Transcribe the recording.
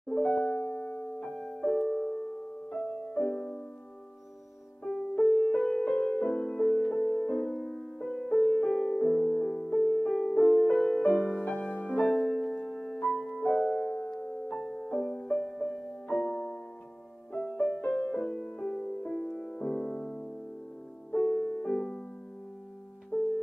(no speech)